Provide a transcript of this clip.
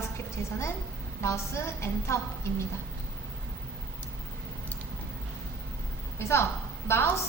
자바스크립트에서는 mouse enter입니다. 그래서 마우스